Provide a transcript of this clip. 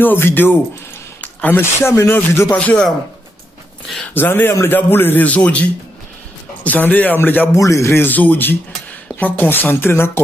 Vidéo. Ame sia ame ne vidéo parce que zande ya mle dzabu le réseau dzi. Zande ya mle dzabu le réseau dzi. Ma concentré na.